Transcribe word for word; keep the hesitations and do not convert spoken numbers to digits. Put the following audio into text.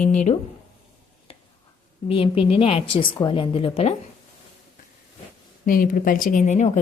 గిన్నెడు బియ్యం పిండిని యాడ్ చేసుకోవాలి అందులోపల. నేను ఇప్పుడు పలుచగైందని ఒక.